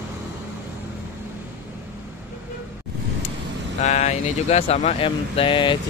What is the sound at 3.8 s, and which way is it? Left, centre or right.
Speech, left.